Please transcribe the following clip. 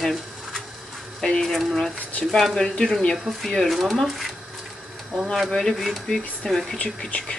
Hem Ali ile Murat için. Ben böyle dürüm yapıp yiyorum ama onlar böyle büyük büyük istemiyor. Küçük küçük.